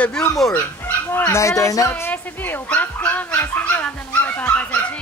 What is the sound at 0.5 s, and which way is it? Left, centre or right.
Speech, left.